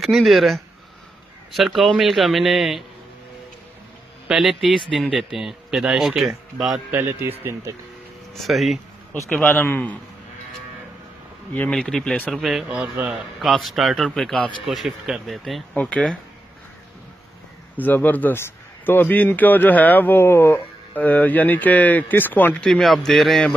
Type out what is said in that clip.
नहीं दे रहे? Sir, cow milk हम इन्हें पहले 30 दिन देते हैं, पैदाइश के बाद पहले 30 दिन तक। सही। उसके बाद हम ये मिल्क रिप्लेसर पे और काफ स्टार्टर पे काफ्स को शिफ्ट कर देते हैं। ओके, जबरदस्त। तो अभी इनको जो है वो यानी कि किस क्वांटिटी में आप दे रहे हैं?